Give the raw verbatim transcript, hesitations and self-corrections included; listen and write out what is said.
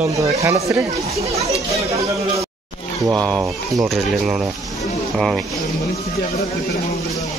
ಒಂದು ಕಾಣಿಸ್ರಿ. ವಾವ್, ನೋಡ್ರಿ ಇಲ್ಲಿ ನೋಡ. ಹಾಂ.